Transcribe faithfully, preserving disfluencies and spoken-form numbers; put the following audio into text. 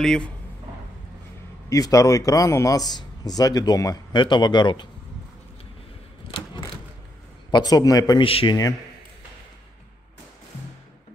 И второй кран у нас сзади дома. Это в огород. Подсобное помещение.